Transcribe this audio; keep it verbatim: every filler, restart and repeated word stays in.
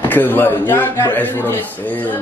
Cause like, what, bro, that's what I'm saying.